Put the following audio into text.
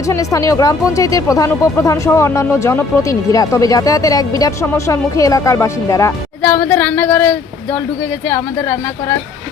স্থানীয় গ্রাম পঞ্চায়েতের প্রধান, উপপ্রধান সহ অন্যান্য জনপ্রতিনিধিরা। তবে যাতায়াতের এক বিরাট সমস্যার মুখে এলাকার বাসিন্দারা। এই যে আমাদের রান্নাঘরে জল ঢুকে গেছে, আমাদের রান্না করার।